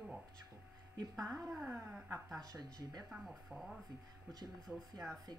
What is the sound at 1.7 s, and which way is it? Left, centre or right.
Speech, right.